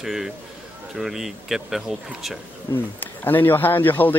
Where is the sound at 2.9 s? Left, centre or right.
Left.